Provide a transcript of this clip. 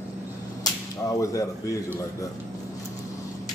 I always had a vision like that.